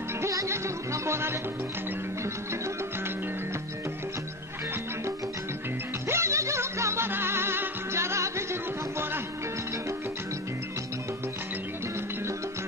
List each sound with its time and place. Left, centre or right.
0.2 s music: right
6.0 s music: right